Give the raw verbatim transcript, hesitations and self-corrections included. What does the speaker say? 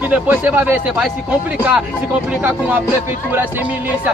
Que depois cê vai ver, cê vai se complicar. Se complicar com a prefeitura sem milícia.